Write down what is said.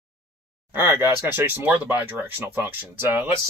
Alright guys, going to show you some more of the bidirectional functions. Let's